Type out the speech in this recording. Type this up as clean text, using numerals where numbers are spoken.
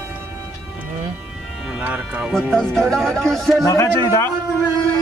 Lara ka. Naka jay da.